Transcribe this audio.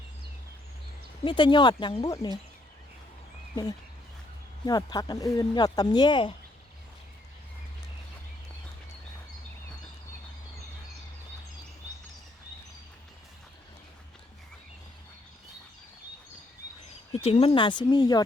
มีแต่ยอดหยังบุนี่ นี่ ยอดผักอันอื่น ยอดตำแย ที่จริงมันน่าสิมียอด